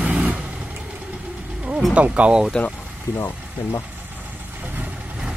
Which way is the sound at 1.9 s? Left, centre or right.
Right.